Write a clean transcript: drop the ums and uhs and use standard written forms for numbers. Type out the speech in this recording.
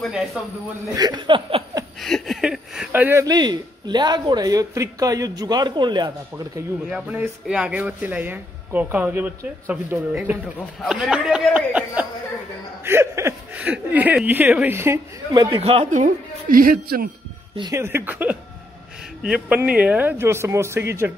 शब्द बोलने। अरे नहीं, लिया कौन है ये तरीका, ये जुगाड़ कौन लिया था पकड़ के, यू बता। ये अपने यहाँ के बच्चे लाए हैं। कहाँ के बच्चे? सफीदों के बच्चे। एक मिनट रुको, अब मेरी वीडियो क्या रहेगी? ये भाई मैं दिखा दूं, ये देखो, ये पन्नी है जो समोसे की चटनी।